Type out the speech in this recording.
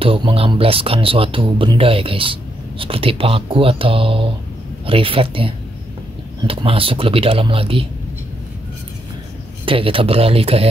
Untuk mengamblaskan suatu benda ya guys, seperti paku atau rivet ya, untuk masuk lebih dalam lagi. Oke, kita beralih ke